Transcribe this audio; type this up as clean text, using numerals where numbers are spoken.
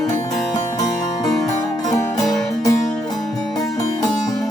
(no speech)